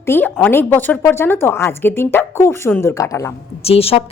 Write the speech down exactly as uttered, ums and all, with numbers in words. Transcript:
অনেক বছর পর জানো তো আজকের দিনটা খুব সুন্দর কাটালাম। যেসব।